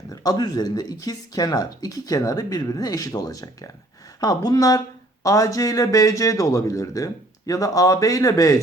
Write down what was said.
Adı üzerinde ikiz kenar. İki kenarı birbirine eşit olacak yani. Ha, bunlar AC ile BC de olabilirdi. Ya da AB ile BC.